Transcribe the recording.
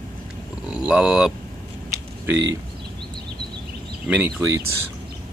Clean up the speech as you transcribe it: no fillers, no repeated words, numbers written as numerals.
Lollipy mini cleats.